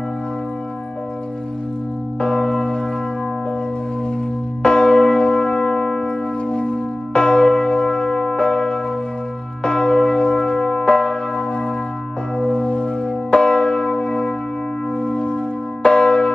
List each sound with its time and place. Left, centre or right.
2.1 s church bell: left
4.6 s church bell: left
15.0 s music: left
15.8 s church bell: left